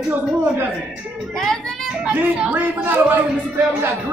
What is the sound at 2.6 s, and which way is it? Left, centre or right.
Speech, right.